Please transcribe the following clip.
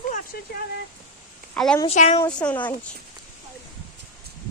Była trzecia, ale Ale musiałem usunąć.